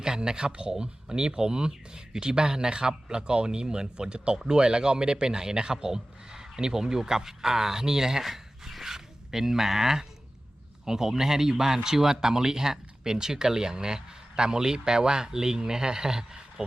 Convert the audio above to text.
กันนะครับผมวันนี้ผมอยู่ที่บ้านนะครับ แล้วก็วันนี้เหมือนฝนจะตกด้วย แล้วก็ไม่ได้ไปไหนนะครับผม อันนี้ผมอยู่กับนี่นะฮะ เป็นหมา ของผมนะฮะที่อยู่บ้านชื่อว่าตามโมริฮะเป็นชื่อกะเหลี่ยงนะตามโมริแปลว่าลิงนะฮะ ผม